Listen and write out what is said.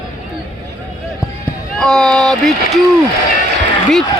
Bittu.